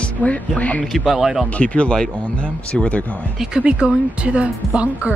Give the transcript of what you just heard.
Where? Yeah, I'm going to keep my light on them. Keep your light on them. See where they're going. They could be going to the bunker.